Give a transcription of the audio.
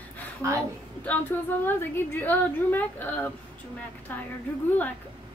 Well, on 205 Live, they gave Drew McIntyre, Drew Gulak.